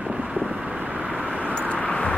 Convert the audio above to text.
(no speech)